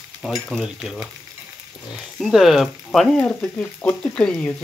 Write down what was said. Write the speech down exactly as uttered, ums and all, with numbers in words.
ஆகிக்கொண்டு இருக்கிறதா? இந்த பணியாரத்துக்கு கொத்துக்கறி வச்சு.